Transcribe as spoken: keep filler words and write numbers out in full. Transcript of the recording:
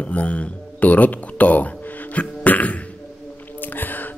Mung turut kutha.